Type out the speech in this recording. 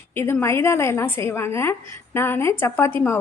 இது மைதால எல்லாம் செய்வாங்க. நான் சப்பாத்தி மாவு.